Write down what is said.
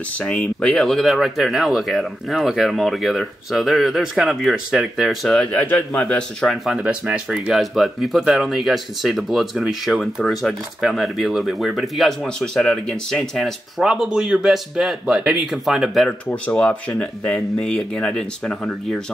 The same. But yeah, look at that right there. Now look at them. Now look at them all together. So there's kind of your aesthetic there. So I did my best to try and find the best match for you guys, but if you put that on there, you guys can see the blood's going to be showing through, so I just found that to be a little bit weird. But if you guys want to switch that out again, Santana's probably your best bet, but maybe you can find a better torso option than me. Again, I didn't spend 100 years